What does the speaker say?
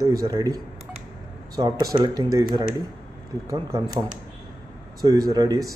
The user ID. So after selecting the user ID, click on confirm. So user ID is